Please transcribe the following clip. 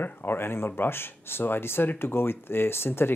Or animal brush. So I decided to go with a synthetic.